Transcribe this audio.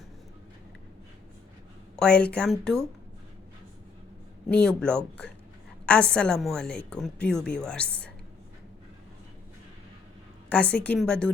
Welcome to new blog. আসসালামু আলাইকুম প্রিয় ভিউয়ার্স, কাছে কিংবা দূরে।